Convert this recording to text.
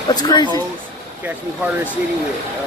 That's crazy. Host, Catch me Heart of the City with.